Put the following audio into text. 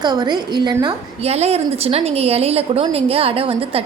cover இல்லைன்னா இலை இருந்துச்சுன்னா நீங்கள் இலையில கூட நீங்கள் அடை வந்து